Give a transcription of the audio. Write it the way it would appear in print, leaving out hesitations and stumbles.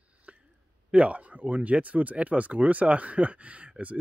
Ja, und jetzt wird es etwas größer. Es